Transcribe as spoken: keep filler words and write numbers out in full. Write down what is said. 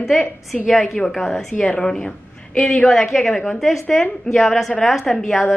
Silla equivocada, silla errónea. Y digo, de aquí a que me contesten, ya habrá, se habrá hasta enviado.